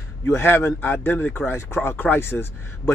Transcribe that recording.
You're having identity crisis, but